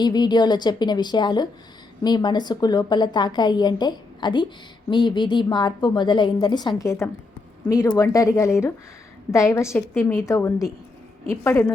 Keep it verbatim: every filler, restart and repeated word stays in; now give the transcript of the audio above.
ఈ వీడియోలో చెప్పిన విషయాలు మీ మనసుకు లోపల తాకాయి అంటే అది మీ విధి మార్పు మొదలైందని సంకేతం. మీరు ఒంటరిగా లేరు, దైవశక్తి మీతో ఉంది. ఇప్పటి.